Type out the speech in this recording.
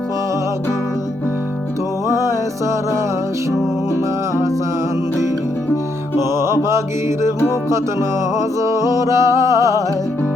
পাগল। তোমায় সারা সোনা চান্দি অভাগীর মুখত নজরায়।